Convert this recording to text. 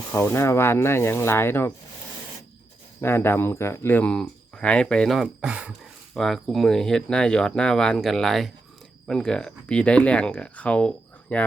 เขาหน้าวานหน้าหยังหลายเนาะ หน้าดำก็เริ่มหายไปเนาะ ว่าคุมื้อเฮ็ดหน้าหยอดหน้าวานกันหลาย มันก็ปีใดแล้งก็เข้าหญ้า